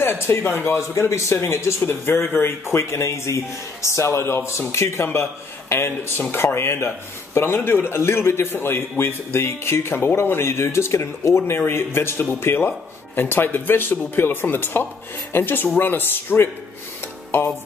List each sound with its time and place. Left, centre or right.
0.0 s a man's voice: left